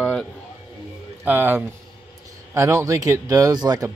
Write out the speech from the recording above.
I don't think it does like a